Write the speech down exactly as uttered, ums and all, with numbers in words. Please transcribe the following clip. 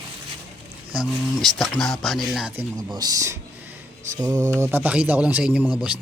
Ang stock na panel natin mga boss. So papakita ko lang sa inyo mga boss.